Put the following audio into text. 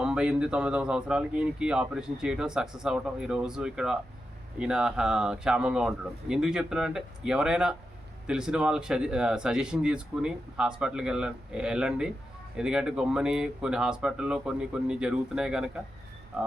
98, 99 సంవత్సరాలకి ఈయనకి ఆపరేషన్ చేయడం, సక్సెస్ అవ్వటం, ఈరోజు ఇక్కడ ఈయన క్షేమంగా ఉండడం. ఎందుకు చెప్తున్నానంటే ఎవరైనా తెలిసిన వాళ్ళకి సజెషన్ తీసుకుని హాస్పిటల్కి వెళ్ళండి. ఎందుకంటే గమ్ముని కొన్ని హాస్పిటల్లో కొన్ని కొన్ని జరుగుతున్నాయి కనుక.